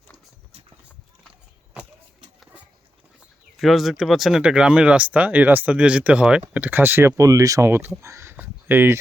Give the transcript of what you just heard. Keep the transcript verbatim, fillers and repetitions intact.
Viewers, দেখতে পাচ্ছেন এটা গ্রামের রাস্তা, এই রাস্তা দিয়ে যেতে হয়। এটা খাসিয়া পল্লী সম্ভবত। এই।